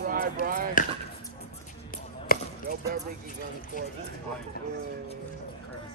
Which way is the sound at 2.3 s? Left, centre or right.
Left.